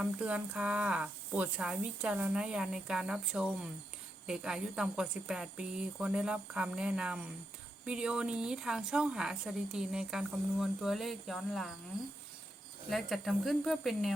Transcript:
คำเตือนค่ะ โปรดใช้วิจารณญาณในการรับชม เด็กอายุต่ำกว่า 18 ปี ควรได้รับคำแนะนำ วิดีโอนี้ทางช่องหาสถิติในการคำนวณตัวเลขย้อนหลัง และจัดทำขึ้นเพื่อเป็นแนว